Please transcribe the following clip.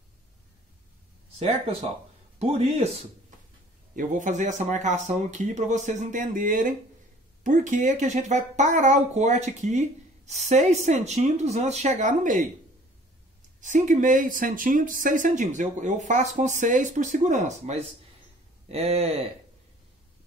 Certo, pessoal? Por isso, eu vou fazer essa marcação aqui para vocês entenderem por que que a gente vai parar o corte aqui 6 centímetros antes de chegar no meio. 5,5 centímetros, 6 centímetros. Eu faço com 6 por segurança, mas